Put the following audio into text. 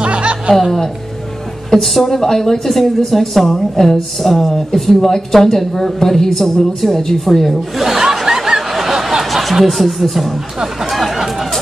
It's sort of, I like to think of this next song as if you like John Denver, but he's a little too edgy for you. This is the song.